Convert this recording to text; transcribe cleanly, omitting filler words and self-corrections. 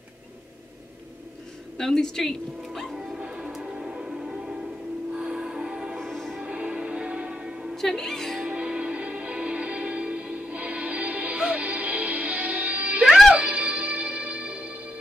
Lonely Street. Jennie? No!